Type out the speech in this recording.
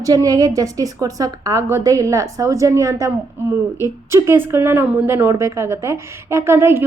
ಸೌಜನ್ಯಗೆ justice ಕೊಡ್ಸೋಕೆ ಆಗೋದೇ ಇಲ್ಲ. ಸೌಜನ್ಯ ಅಂತ ಹೆಚ್ಚು ಕೇಸ್ಗಳನ್ನ ನಾವು ಮುಂದೆ ನೋಡಬೇಕಾಗತ್ತೆ. ಯಾಕಂದರೆ.